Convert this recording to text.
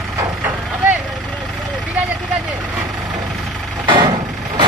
হবে, ঠিক আছে, ঠিক আছে।